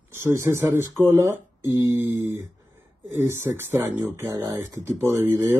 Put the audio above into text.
Soy César Escola y es extraño que haga este tipo de video.